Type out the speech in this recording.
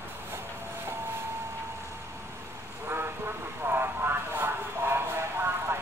บริเวณที่ติดขอบชานชาลาที่ 2และข้ามไป